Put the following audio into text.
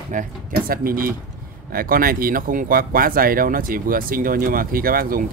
Đây, két sắt mini. Đấy, con này thì nó không quá dày đâu, nó chỉ vừa xinh thôi, nhưng mà khi các bác dùng.